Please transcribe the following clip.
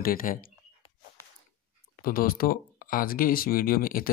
है। तो दोस्तों आज के इस वीडियो में इतना।